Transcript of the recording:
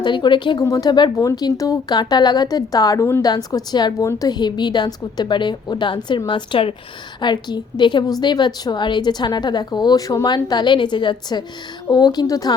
তাড়াতাড়ি করে খেয়ে ঘুমোতে হবে। আর বোন কিন্তু কাঁটা লাগাতে দারুণ ডান্স করছে, আর বোন তো হেভি ডান্স করতে পারে, ও ডান্সের মাস্টার আর কি, দেখে বুঝতেই পারছো। আর এই যে ছানাটা দেখো, ও সমান তালে নেচে যাচ্ছে, ও কিন্তু।